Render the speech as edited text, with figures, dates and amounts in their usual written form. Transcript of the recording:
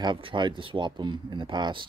I have tried to swap them in the past.